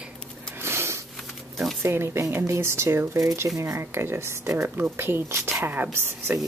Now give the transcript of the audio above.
Don't say anything. And these two, very generic. They're little page tabs, so you